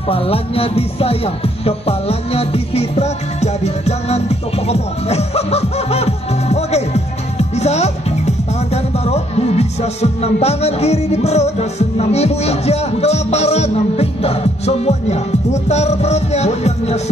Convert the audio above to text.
Kepalanya disayang, kepalanya difitra, jadi jangan dikopok-kopok. Oke, bisa? Tangan kanan taruh. Ku bisa senam. Tangan kiri di perut. Senam. Ibu Ija kelaparan. Senam pintar semuanya. Putar perutnya. Goyangnya.